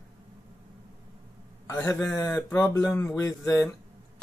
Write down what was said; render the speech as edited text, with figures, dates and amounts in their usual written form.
I have a problem with the